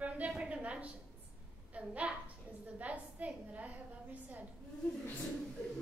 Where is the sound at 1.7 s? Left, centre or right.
Centre.